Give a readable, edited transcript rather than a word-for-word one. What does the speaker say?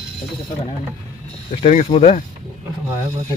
Steering smooth है? हाँ।